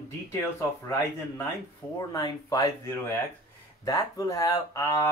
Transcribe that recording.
Details of Ryzen 9 4950X that will have a